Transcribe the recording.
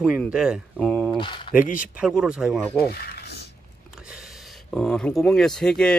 통인데 128구를 사용하고 한 구멍에 3개.